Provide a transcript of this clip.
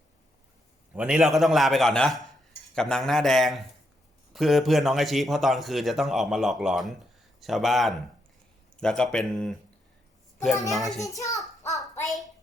วันนี้เราก็ต้องลาไปก่อนนะ กับนางหน้าแดง เพื่อนน้องอาชิเพราะตอนคืนจะต้องออกมาหลอกหลอนชาวบ้าน แล้วก็เป็นเพื่อนน้องอาชิ จะชอบออกไป